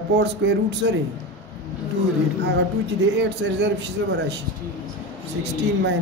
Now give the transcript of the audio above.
4 square root سره 2 دی. هغه 2 چې د 8 سره ضرب شي، څه به راشي؟ 16.